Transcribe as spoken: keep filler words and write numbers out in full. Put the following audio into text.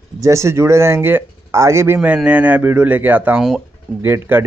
जैसे जुड़े रहेंगे आगे भी मैं नया नया वीडियो लेके आता हूँ गेट का।